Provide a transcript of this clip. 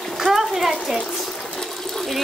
Corps et la tête. Et